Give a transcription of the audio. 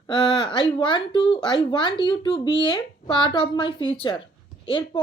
I want you to be a part of my future. এরপর।